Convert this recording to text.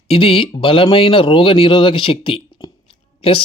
ఇది బలమైన రోగ నిరోధక శక్తి ప్లస్.